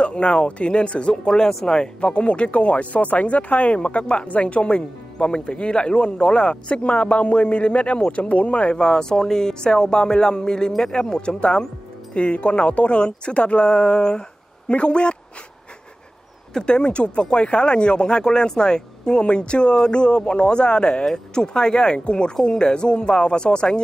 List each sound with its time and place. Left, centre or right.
0.0 s speech: left
1.1 s speech: centre
8.8 s speech: centre
16.6 s speech: left